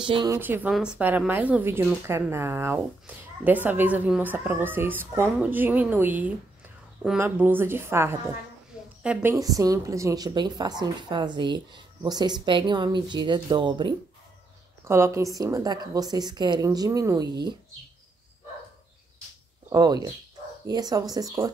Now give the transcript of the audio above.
Gente, vamos para mais um vídeo no canal. Dessa vez eu vim mostrar para vocês como diminuir uma blusa de farda. É bem simples, gente, bem facinho de fazer. Vocês peguem uma medida, dobrem, coloquem em cima da que vocês querem diminuir. Olha, e é só vocês cortar.